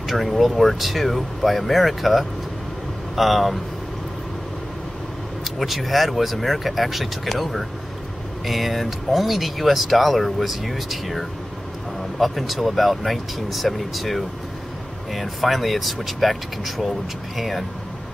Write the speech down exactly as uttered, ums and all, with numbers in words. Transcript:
During World War Two by America, um, what you had was America actually took it over, and only the U S dollar was used here um, up until about nineteen seventy-two, and finally it switched back to control of Japan.